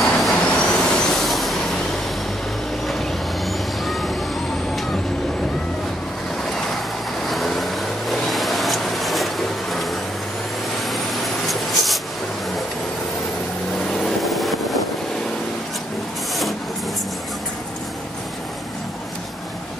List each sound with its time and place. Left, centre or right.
0.0 s vehicle: centre
2.9 s vehicle: centre
7.2 s vehicle: centre
11.4 s a sound: centre
13.8 s vehicle: centre